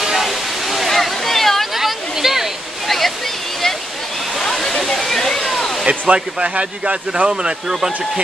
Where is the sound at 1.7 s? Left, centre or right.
Centre.